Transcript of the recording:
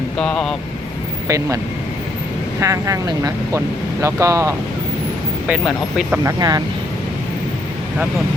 ก็ เป็นเหมือน ห้างห้างหนึ่งนะทุกคน แล้วก็ เป็นเหมือนออฟฟิศสำนักงาน ครับทุกคน